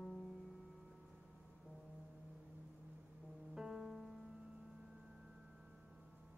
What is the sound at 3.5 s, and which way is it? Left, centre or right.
Music, centre.